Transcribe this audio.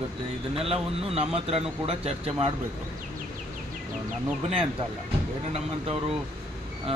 ಇದನ್ನೆಲ್ಲವನ್ನು ನಮ್ಮ ಹತ್ರನೂ ಕೂಡ ಚರ್ಚೆ ಮಾಡಬೇಕು. ನಾನೊಬ್ಬನೇ ಅಂತಲ್ಲ, ಬೇರೆ ನಮ್ಮಂಥವರು.